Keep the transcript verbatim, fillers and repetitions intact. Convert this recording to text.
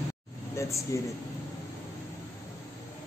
Let's get it.